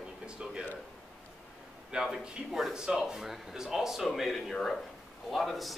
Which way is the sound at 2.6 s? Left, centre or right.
Centre.